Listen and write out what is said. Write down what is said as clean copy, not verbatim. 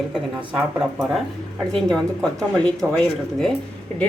இருக்குது, நான் சாப்பிட போகிறேன். அடுத்து இங்கே வந்து கொத்தமல்லி துவையல் இருக்குது.